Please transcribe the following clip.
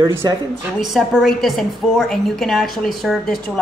30 seconds. So we separate this in four, and you can actually serve this to